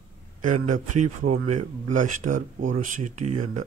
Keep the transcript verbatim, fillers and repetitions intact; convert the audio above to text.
and free from a blister porosity and.